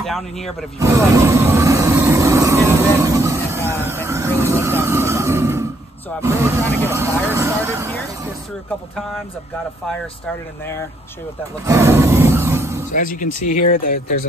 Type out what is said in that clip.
Down in here, but if you feel like it, you can hit a bit and really let that cook up. So I'm really trying to get a fire started in here. Take this through a couple times. I've got a fire started in there. I'll show you what that looks like. So as you can see here, there's